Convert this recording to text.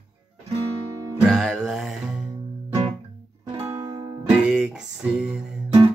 Bright light, big city.